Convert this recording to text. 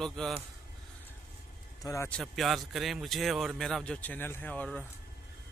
लोग थोड़ा अच्छा प्यार करें मुझे और मेरा जो चैनल है और।